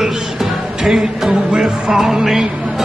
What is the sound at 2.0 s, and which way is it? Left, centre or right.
Music, centre.